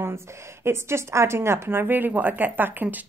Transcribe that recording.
It's just adding up, and I really want to get back into